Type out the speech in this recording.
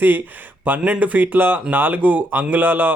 12 ఫీట్ల 4 అంగుళాల.